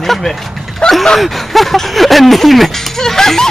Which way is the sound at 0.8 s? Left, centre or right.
Left.